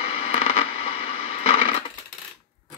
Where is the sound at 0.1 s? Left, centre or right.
Left.